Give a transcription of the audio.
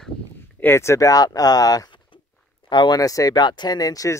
It's about, I want to say about 10 inches.